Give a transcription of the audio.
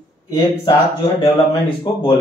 एक साथ जो है डेवलपमेंट इसको बोले।